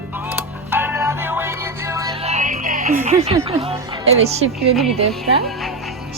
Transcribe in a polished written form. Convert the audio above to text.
Evet, şifreli bir defter.